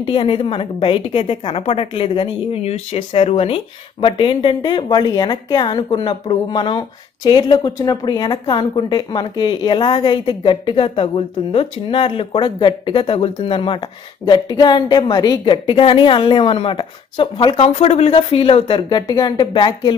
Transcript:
అనేది మనకు బయటికైతే కనపడట్లేదు కానీ ఏం యూజ్ చేశారు అని. బట్ ఏంటంటే వాళ్ళు వెనక్కే ఆనుకున్నప్పుడు, మనం చైర్లో కూర్చున్నప్పుడు వెనక్కి ఆనుకుంటే మనకి ఎలాగైతే గట్టిగా తగులుతుందో చిన్నారులకు కూడా గట్టిగా తగులుతుందనమాట. గట్టిగా అంటే మరీ గట్టిగా అని అనలేమన్నమాట. సో వాళ్ళు కంఫర్టబుల్గా ఫీల్ అవుతారు. గట్టిగా అంటే బ్యాక్కి.